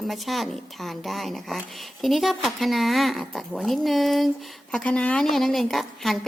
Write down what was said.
รมชาตินี่ทานได้นะคะ ทีนี้ถ้าผักคะน้าตัดหัวนิดนึง ผักคะน้าเนี่ยนักเรียนก็หั่น